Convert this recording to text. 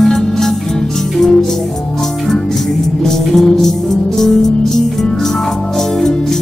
(no speech)